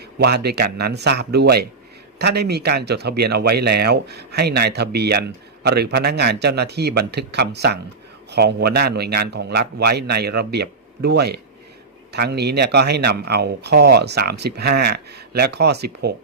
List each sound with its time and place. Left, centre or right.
0.2 s speech: right